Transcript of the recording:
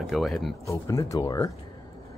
Go ahead and open the door.